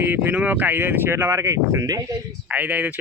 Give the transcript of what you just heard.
Minimum ఒక 5-5 షేర్ల వరకే ఇస్తుంది. 5-5.